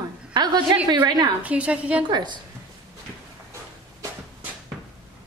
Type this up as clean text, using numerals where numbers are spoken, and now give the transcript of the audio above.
I'll go check for you right now. Can you check again? Of course.